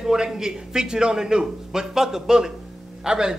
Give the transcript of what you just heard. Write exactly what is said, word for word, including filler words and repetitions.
More that can get featured on the news. But fuck a bullet. I'd rather